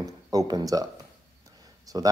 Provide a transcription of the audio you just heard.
opens up. So